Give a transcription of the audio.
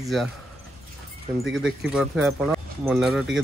ଯେମିତିକି ଦେଖିପାରୁଥିବେ ଆପଣ, ମୋନାର ଟିକେ।